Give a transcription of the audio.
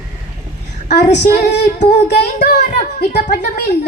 അർശിൽ പുകൈന്തോറും ഇടപടമില്ല.